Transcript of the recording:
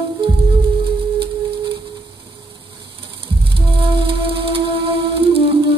(no speech)